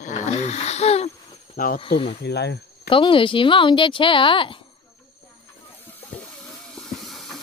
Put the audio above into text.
Lao tụm mà thì lấy. Có người xí mà ông chết chết á.